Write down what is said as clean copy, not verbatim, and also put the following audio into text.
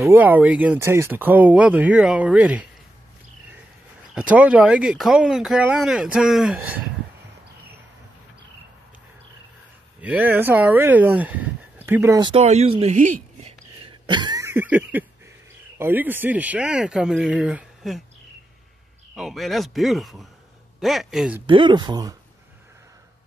We're already getting a taste of cold weather here already. I told y'all it get cold in Carolina at times. Yeah, it's already done. People don't start using the heat. Oh, you can see the shine coming in here. Oh man, that's beautiful. That is beautiful.